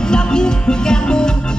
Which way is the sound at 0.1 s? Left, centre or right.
Left.